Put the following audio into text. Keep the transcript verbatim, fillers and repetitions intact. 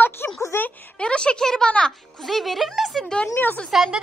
Bakayım Kuzey. Ver o şekeri bana. Kuzey verir misin? Dönmüyorsun. Sende.